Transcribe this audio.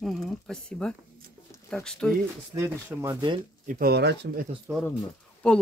Угу, спасибо. Так что... И следующая модель. И поворачиваем эту сторону.